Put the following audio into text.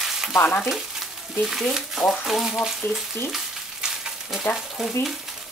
বানাবে, দেখবে অসম্ভব টেস্টি। এটা খুবই।